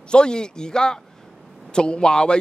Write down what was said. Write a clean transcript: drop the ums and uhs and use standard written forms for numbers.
所以而家從華為。